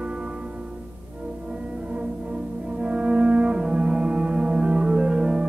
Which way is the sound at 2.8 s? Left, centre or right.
Right.